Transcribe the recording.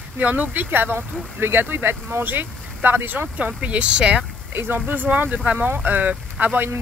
Mais on oublie qu'avant tout, le gâteau, il va être mangé par des gens qui ont payé cher. Ils ont besoin de vraiment avoir une